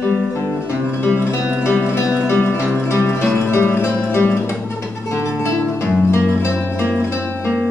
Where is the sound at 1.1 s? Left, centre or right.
Left.